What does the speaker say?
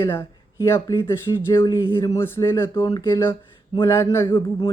ही आपली तशी जेवली, हिरमुसलेलं तोंड केलं. मुलांना.